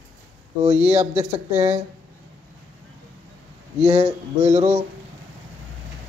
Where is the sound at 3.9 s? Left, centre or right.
Right.